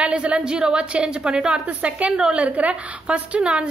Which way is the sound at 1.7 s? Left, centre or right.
Right.